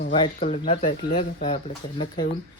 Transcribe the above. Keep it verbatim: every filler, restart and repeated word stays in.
White colour નતા એટલે કે ભાઈ આપણે કંઈ નખાયું.